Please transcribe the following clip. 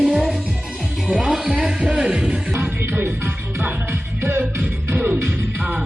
Rock left turn. 3, 5, 2, 3.